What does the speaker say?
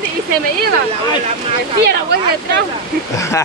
Y se me iba. Sí, era voy detrás.